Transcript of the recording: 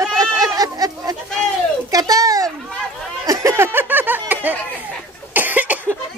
Katem!